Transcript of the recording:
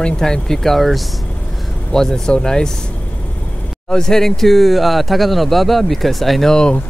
Morning time peak hours wasn't so nice. I was heading to Takadanobaba because I know